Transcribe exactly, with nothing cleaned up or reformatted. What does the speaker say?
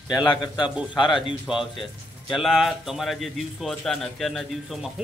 પહેલાં કરતાં બહુ સારા દિવસો આવશે. પહેલાં તમારા જે દિવસો હતા ને અત્યારના દિવસોમાં શું?